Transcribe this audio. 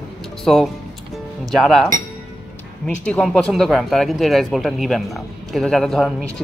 so যারা মিষ্টি কম পছন্দ করেন তারা কিন্তু এই রাইস বোলটা নেবেন না, কিন্তু যারা ধরেন মিষ্টি